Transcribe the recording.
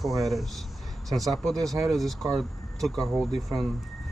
Headers. Since I put these headers, this car took a whole different